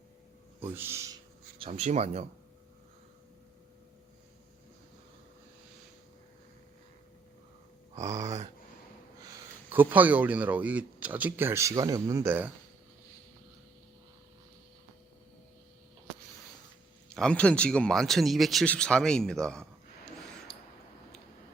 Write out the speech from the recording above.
어이씨, 잠시만요. 아, 급하게 올리느라고 이게 짜집기 할 시간이 없는데. 암튼 지금 11,274명입니다.